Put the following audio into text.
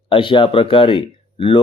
अशा प्रकारे.